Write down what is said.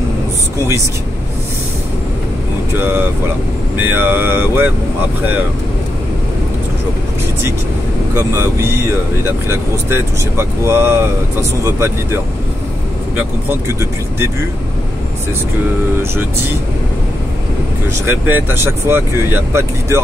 ce qu'on risque. Donc voilà. Mais ouais, bon, après, parce que je vois beaucoup de critiques, comme oui, il a pris la grosse tête ou je sais pas quoi, de toute façon on veut pas de leader. Faut bien comprendre que depuis le début, c'est ce que je dis, que je répète à chaque fois, qu'il n'y a pas de leader.